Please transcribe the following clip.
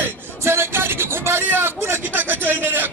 Serikali ikikubalia hakuna kitakachoendelea.